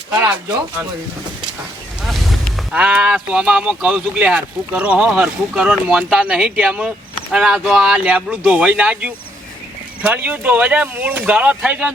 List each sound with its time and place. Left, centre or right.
2.0 s vehicle: centre
2.7 s speech: centre